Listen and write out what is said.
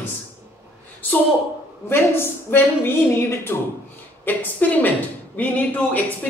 So when we need to experiment, we need to experiment.